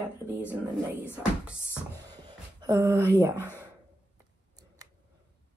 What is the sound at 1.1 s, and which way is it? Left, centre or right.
Speech, centre.